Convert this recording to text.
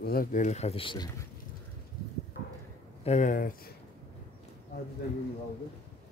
Değerli kardeşlerim. Evet. Az bir ömrüm kaldı.